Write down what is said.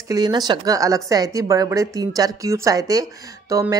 इसके लिए ना शक्कर अलग से आई थी, बड़े बड़े 3-4 क्यूब्स आए थे, तो मैं।